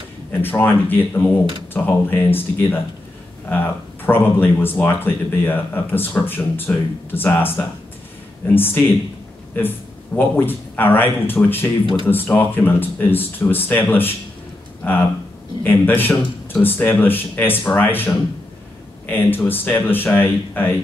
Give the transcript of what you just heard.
And trying to get them all to hold hands together probably was likely to be a prescription to disaster. Instead, if what we are able to achieve with this document is to establish ambition, to establish aspiration, and to establish a